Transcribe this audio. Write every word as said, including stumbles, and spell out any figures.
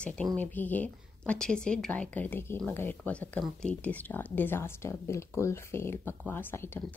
Setting में भी ये अच्छे से ड्राई कर देगी, मगर it was a complete disaster, बिल्कुल फेल, बकवास आइटम था।